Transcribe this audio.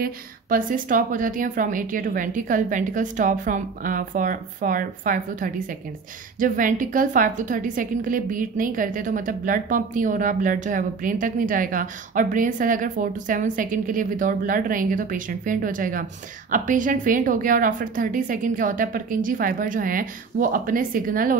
Pulses stop हो जाती हैं from atria to ventricle, ventricle stop from for 5 to 30 seconds। जब ventricle 5 to 30 second के लिए बीट नहीं करते तो मतलब ब्लड पंप नहीं हो रहा, ब्लड जो है वो ब्रेन तक नहीं जाएगा और ब्रेन सेल अगर 4 to 7 second के लिए विदाउट ब्लड रहेंगे तो पेशेंट फेंट हो जाएगा। अब पेशेंट फेंट हो गया और आफ्टर 30 सेकेंड क्या होता है, परकिंजी फाइबर जो है वो अपने सिग्नल।